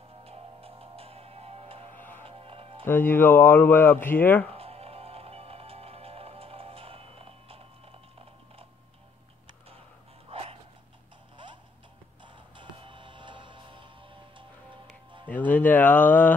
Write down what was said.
Then you go all the way up here. And Linda.